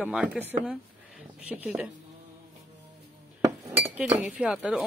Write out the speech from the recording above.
Markasının bu şekilde. Dediğim gibi fiyatları.